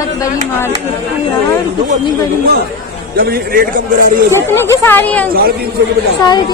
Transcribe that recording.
बहुत बड़ी मार्केट है यार, कितनी बड़ी। जब रेट कम करा रही है। कितने की साड़ी है? 350 की।